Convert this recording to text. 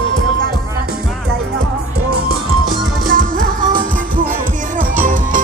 เดียวกันนั้นใจน้องคง มาจำห้องเป็นผู้พิรม